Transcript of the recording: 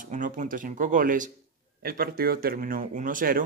1.5 goles. El partido terminó 1-0.